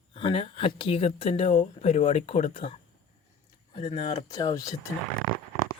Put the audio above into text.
അങ്ങനെ അക്കീകത്തിന്റെ പരിപാടിക്ക് കൊടുത്ത ഒരു നേർച്ച ആവശ്യത്തിന്.